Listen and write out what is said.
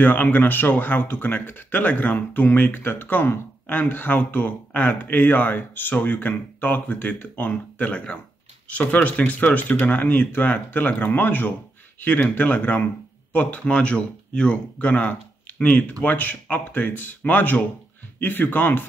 I'm gonna show how to connect Telegram to make.com and how to add AI so you can talk with it on Telegram. So first things first, you're gonna need to add Telegram module. Here in Telegram bot module, you're gonna need watch updates module. If you can't